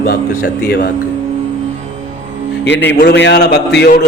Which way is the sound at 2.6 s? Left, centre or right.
Left.